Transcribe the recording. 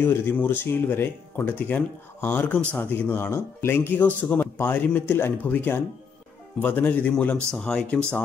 രതിമൂർച്ചയിൽ വരെ കൊണ്ടെത്തിക്കാൻ ആർക്കും സാധിക്കുന്നതാണ്. ലൈംഗിക സുഖം പാരമ്യത്തിൽ അനുഭവിക്കാൻ വദനരതി മൂലം സഹായിക്കും.